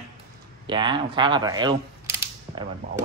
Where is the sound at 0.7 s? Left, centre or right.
Centre.